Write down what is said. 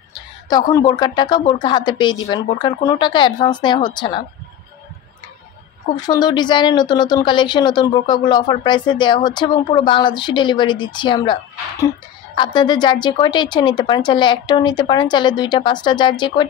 তখন বোরকার টাকা বোরকা হাতে পেয়ে দিবেন। বোরকার কোনো টাকা অ্যাডভান্স নেওয়া হচ্ছে না। খুব সুন্দর ডিজাইনের নতুন নতুন কালেকশন, নতুন বোরকাগুলো অফার প্রাইসে দেওয়া হচ্ছে এবং পুরো বাংলাদেশে ডেলিভারি দিচ্ছি আমরা। আপনাদের যার যে কয়টা ইচ্ছা নিতে পারেন, চাইলে একটাও নিতে পারেন, চাইলে দুইটা, পাঁচটা, যার যে কয়টা।